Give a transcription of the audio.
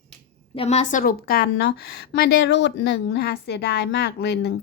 เดี๋ยวมาสรุปกันเนาะไม่ได้รูด1นะคะเสียดายมากเลย1